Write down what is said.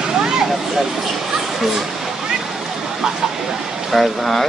ខែសាហាវ។